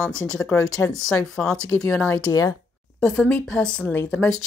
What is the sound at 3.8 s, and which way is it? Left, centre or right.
Speech, left.